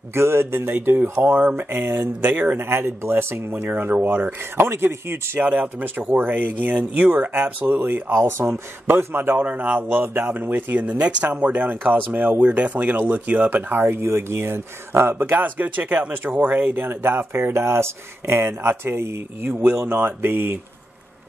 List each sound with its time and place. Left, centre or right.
0.1 s speech: right
3.7 s speech: right
5.4 s speech: right
19.5 s speech: centre
19.8 s speech: right